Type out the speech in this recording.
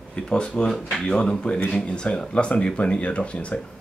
If possible, you all don't put anything inside. Last time, did you put any eardrops inside?